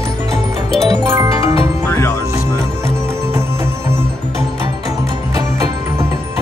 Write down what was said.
$30 to spend.